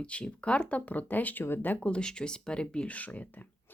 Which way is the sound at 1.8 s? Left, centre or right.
Left.